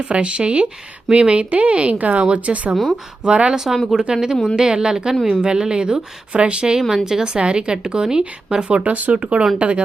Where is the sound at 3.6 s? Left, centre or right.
Centre.